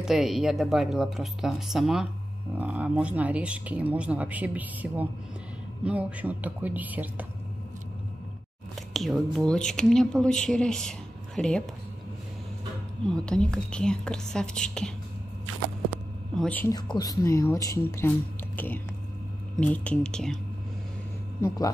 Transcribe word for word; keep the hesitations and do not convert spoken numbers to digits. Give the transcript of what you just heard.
Это я добавила просто сама, а можно орешки, можно вообще без всего. Ну, в общем, вот такой десерт. Такие вот булочки у меня получились. Хлеб. Вот они какие красавчики. Очень вкусные, очень прям такие мягенькие. Ну, класс.